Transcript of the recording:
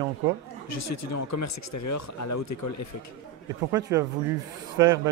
En quoi? Je suis étudiant en commerce extérieur à la Haute École EPHEC. Et pourquoi tu as voulu faire